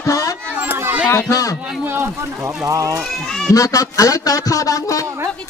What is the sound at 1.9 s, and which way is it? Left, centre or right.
Speech, right.